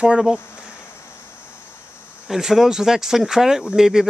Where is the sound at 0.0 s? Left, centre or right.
Centre.